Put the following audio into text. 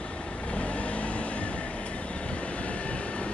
(no speech)